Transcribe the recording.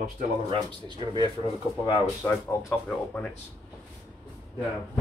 I'm still on the ramps and it's going to be here for another couple of hours, so I'll top it up when it's down.